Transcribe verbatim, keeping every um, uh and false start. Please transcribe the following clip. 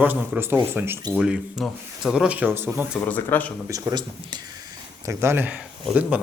Переважно використовував соняшникову олію. Ну, це дорожче, але все одно це в рази краще, воно більш корисно. Так далі. Один банан.